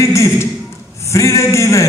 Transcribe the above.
Gift, freely given.